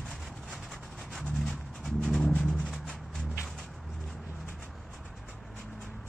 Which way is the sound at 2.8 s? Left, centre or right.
Centre.